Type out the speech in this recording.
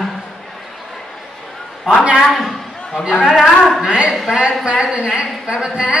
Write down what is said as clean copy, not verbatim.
พร้อมยัง พร้อมยัง แล้วนะ ไหนแฟนแฟนยังไงแฟนมันธุ์แท้